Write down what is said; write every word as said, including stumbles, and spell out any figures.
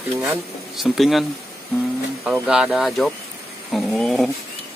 Sampingan. Sampingan. Hmm. Kalau nggak ada job. Oh.